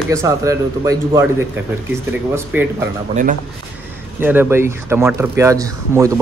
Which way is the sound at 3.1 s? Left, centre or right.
Right.